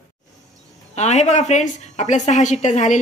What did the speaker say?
हे बघा फ्रेंड्स, आपल्या 6 शिट्ट्या झालेल्या.